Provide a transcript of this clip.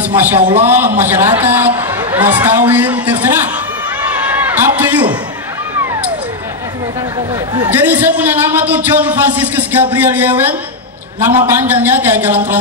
Masya Allah, masyarakat, mas kawin, terserah. Up to you. Jadi saya punya nama tuh John Franciscus Gabriel Yewen. Nama panjangnya kayak jalan.